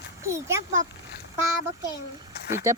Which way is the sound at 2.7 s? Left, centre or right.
Centre.